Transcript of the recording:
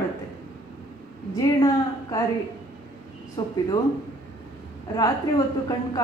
ಮಾಡುತ್ತೆ. ಜೀರ್ಣಕಾರಿ ಸೊಪ್ಪಿದು. ರಾತ್ರಿ ಹೊತ್ತು ಕಣ್ಣು.